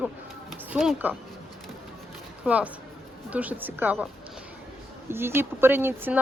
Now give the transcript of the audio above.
Сумка. Клас. Дуже цікава. Її попередня ціна.